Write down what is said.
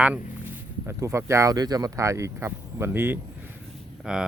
าน ถั่วฝักยาวเดี๋ยวจะมาถ่ายอีกครับ วันนี้